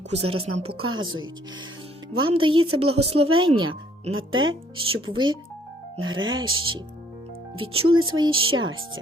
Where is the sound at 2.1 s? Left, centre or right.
Right.